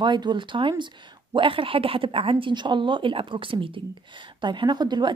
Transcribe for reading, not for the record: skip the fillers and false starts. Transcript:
وال times، واخر حاجة هتبقى عندي ان شاء الله ال approximating. طيب، هناخد دلوقتي.